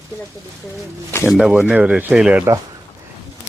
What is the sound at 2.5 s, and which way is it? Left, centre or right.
Speech, right.